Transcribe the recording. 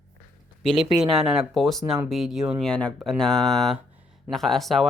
Pilipina na nagpost ng video niya na nakaasawa.